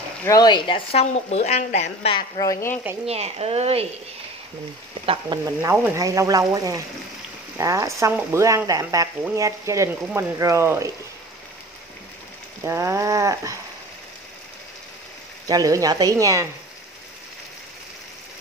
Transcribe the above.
Rồi, đã xong một bữa ăn đạm bạc rồi nghe cả nhà ơi. Mình tật mình nấu mình hay lâu lâu á nha. Đó, xong một bữa ăn đạm bạc của gia đình của mình rồi. Đó. Cho lửa nhỏ tí nha.